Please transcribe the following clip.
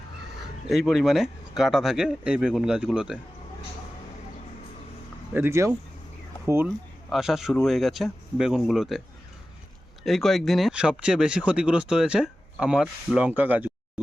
এই পরিমাণে কাঁটা থাকে এই বেগুন গাছগুলোতে। এদিকেও ফুল আসা শুরু হয়ে গেছে বেগুনগুলোতে। এই কয়েকদিনে সবচেয়ে বেশি ক্ষতিগ্রস্ত হয়েছে আমার লঙ্কা গাছ।